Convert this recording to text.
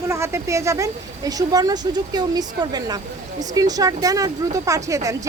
হাতে পেয়ে যাবেন। এই সুবর্ণ সুযোগ কেউ মিস করবেন না। স্ক্রিনশট দেন আর দ্রুত পাঠিয়ে দেন।